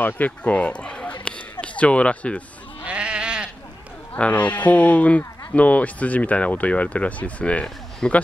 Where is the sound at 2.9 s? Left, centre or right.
Right.